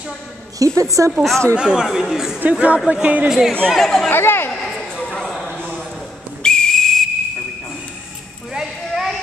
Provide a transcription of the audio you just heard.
Keep it simple, stupid. Too complicated is. Okay. We ready to the right?